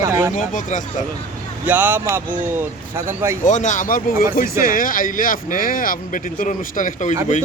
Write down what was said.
মোহব্বত রাস্তা। ইয়া মাবুদ, সাধারণ ভাই। ও না, আমার বউ কইছে আইলে আপনি বেটিন্তর অনুষ্ঠান একটা হই যাব।